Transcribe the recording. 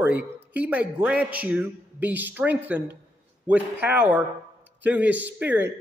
He may grant you be strengthened with power through his Spirit.